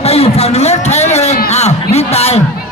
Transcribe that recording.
ไปอยู่ฝั่งนู้นแค่เองอ้าววิ่งไป